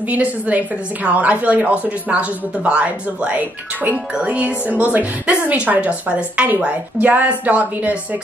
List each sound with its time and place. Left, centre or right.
0.0 s a woman's voice: right